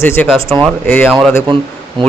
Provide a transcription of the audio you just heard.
এসেছে কাস্টমার। এই আমরা দেখুন।